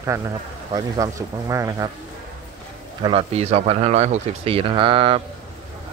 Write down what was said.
ท่านนะครับ ขอให้มีความสุขมากๆนะครับ ตลอดปี 2564 นะครับ